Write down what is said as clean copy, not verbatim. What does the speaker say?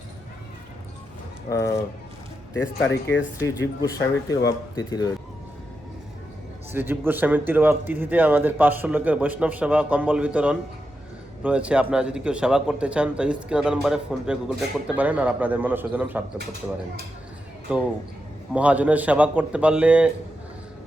23 তারিখে শ্রী জীব গোস্বামীর তিরোভাব তিথি রয়েছে। শ্রী জীব গোস্বামীর তিরোভাব তিথিতে আমাদের 500 লোকের বৈষ্ণব সেবা কম্বল বিতরণ রয়েছে। আপনারা যদি কেউ সেবা করতে চান তো স্ক্রিনে নাম্বারে PhonePe, Google pay করতে পারেন আর আপনাদের মনস্ক জন্ম সার্থক করতে পারেন। তো মহাজনের সেবা করতে পারলে।